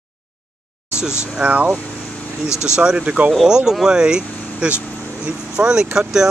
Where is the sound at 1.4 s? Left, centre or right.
Right.